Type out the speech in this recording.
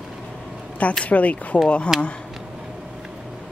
That's really cool, huh?